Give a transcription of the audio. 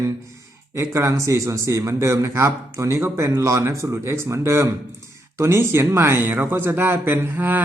X กำลัง4ส่วน4เหมือนเดิมนะครับ ตัวนี้ก็เป็น ln absolute x เหมือนเดิม ตัวนี้เขียนใหม่เราก็จะได้เป็น